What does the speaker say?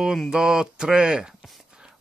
Un, dos, tres.